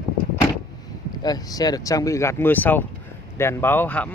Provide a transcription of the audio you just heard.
Đây, xe được trang bị gạt mưa sau, đèn báo hãm.